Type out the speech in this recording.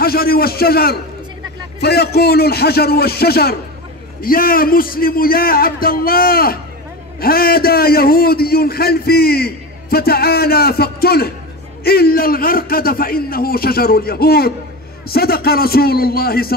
الحجر والشجر، فيقول الحجر والشجر: يا مسلم يا عبد الله، هذا يهودي خلفي فتعالى فاقتله، إلا الغرقد فإنه شجر اليهود. صدق رسول الله.